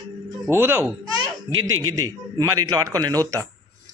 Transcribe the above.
ఊదవు, గిద్ది గిద్ది. మరి ఇట్లా పట్టుకో, నేను ఊత్తా.